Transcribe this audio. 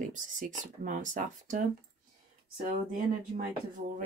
6 months after. So the energy might have already.